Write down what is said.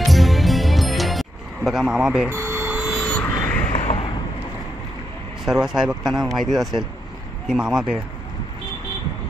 बघा मामा भेळ, सर्व साहेब भक्तांना माहितीच असेल ही मामा भेळ.